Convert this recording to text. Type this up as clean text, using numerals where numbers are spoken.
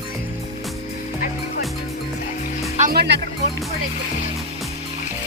అంగండి, అక్కడ బోట్లు కూడా ఎక్కుతున్నారు.